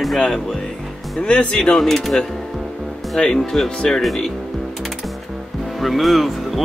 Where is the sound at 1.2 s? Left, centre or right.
Left.